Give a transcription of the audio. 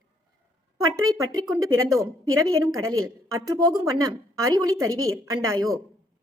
பற்றை பற்றிக் கொண்டு பிறந்தோம் பிறவி எனும் கடலில் அற்றுப்போகும் வண்ணம் அறிவொளி தருவீர் அண்டாயோ.